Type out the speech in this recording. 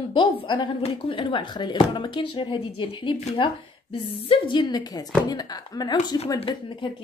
دوف أنا غنوريكم الأنواع الأخرى لأنه راه ما كاينش غير هذه ديال الحليب، فيها بزاف ديال النكهات. كاينين، ما نعاودش لكم البنات النكهات.